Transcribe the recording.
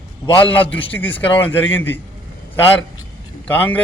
వాళ్ళు నా దృష్టికి తీసుకురావడం జరిగింది. సార్, కాంగ్రెస్.